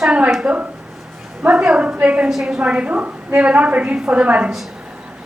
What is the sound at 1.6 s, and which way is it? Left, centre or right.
Speech, centre.